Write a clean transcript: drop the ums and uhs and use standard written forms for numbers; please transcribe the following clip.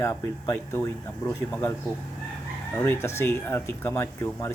Apil, Paituin, Ambrosio Magalpo, Laurita C. Arting Camacho,